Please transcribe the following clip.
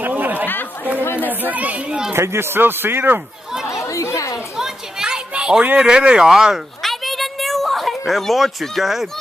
Can you still see them? You can. Oh, yeah, there they are. I made a new one. Yeah, launch it. Go ahead.